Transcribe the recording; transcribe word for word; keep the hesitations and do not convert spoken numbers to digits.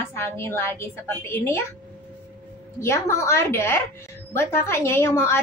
Pasangin lagi seperti ini ya. Yang mau order, buat kakaknya yang mau order.